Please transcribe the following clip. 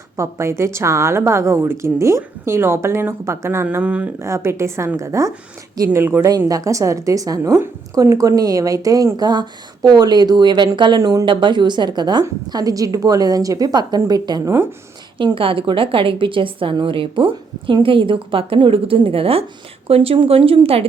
పప్పు అయితే చాలా బాగా ఉడికింది. ఈ లోపల నేను ఒక పక్కన అన్నం పెట్టేశాను కదా, గిన్నెలు కూడా ఇందాక సర్దేశాను. కొన్ని కొన్ని ఏవైతే ఇంకా పోలేదు, వెనకాల నూనె డబ్బా చూసారు కదా, అది జిడ్డు పోలేదని చెప్పి పక్కన పెట్టాను. ఇంకా అది కూడా కడిగిపిచ్చేస్తాను రేపు. ఇంకా ఇది ఒక పక్కన ఉడుకుతుంది కదా, కొంచెం కొంచెం తడి.